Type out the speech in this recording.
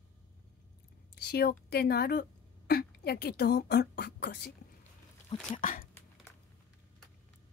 塩っ気のある焼きとうもろこし。お茶。